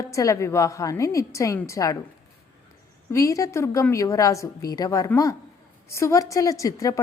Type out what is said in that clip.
సువర్చల వివాహాన్ని నిశ్చయించాడు. వీరదుర్గం యువరాజు వీరవర్మ సువర్చల చిత్రపట.